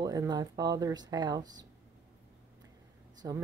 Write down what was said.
and thy father's house. So